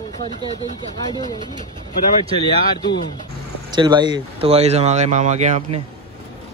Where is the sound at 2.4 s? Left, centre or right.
Centre.